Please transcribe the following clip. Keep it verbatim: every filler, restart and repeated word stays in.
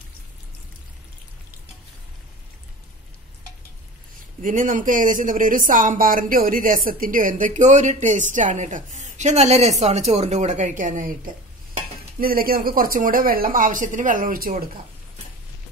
ഇതിന് നമുക്ക് ഏകദേശം എന്താ പറയുക, ഒരു സാമ്പാറിന്റെയോ ഒരു രസത്തിന്റെയോ എന്തൊക്കെയോ ഒരു ടേസ്റ്റാണ് കേട്ടോ. പക്ഷെ നല്ല രസമാണ് ചോറിന്റെ കൂടെ കഴിക്കാനായിട്ട്. ഇനി ഇതിലേക്ക് നമുക്ക് കുറച്ചും കൂടെ വെള്ളം, ആവശ്യത്തിന് വെള്ളം ഒഴിച്ചു കൊടുക്കാം.